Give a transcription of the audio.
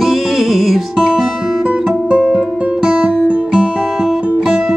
Leaves.